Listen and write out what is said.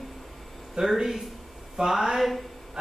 35.